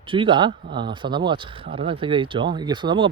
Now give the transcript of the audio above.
주위가 소나무가 참 아름답게 되어 있죠. 이게 소나무가.